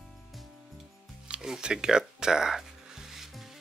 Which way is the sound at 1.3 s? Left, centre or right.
Centre.